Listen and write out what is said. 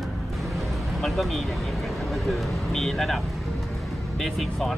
มันก็มีอย่างนี้เหมือนกันครับก็คือมีระดับ basic สอน